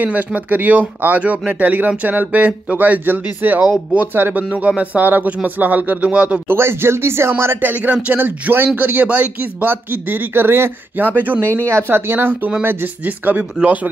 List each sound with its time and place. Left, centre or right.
0.0 s speech: right
4.4 s speech: right
6.4 s speech: right
7.7 s speech: right